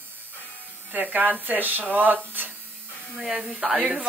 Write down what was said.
Der ganze Schrott. Naja, ist nicht alles.